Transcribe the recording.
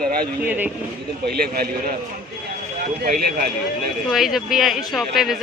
ये देखिए, तुम पहले खा लियो ना, तुम पहले खा लियो। तो वही जब भी आए शॉप पे।